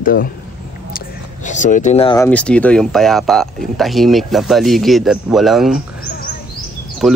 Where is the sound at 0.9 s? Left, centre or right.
Left.